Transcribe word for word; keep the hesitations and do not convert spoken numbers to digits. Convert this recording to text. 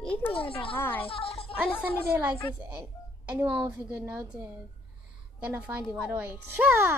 Easier to hide. On a sunny day like this, anyone with a good note is gonna find you right away. Sure.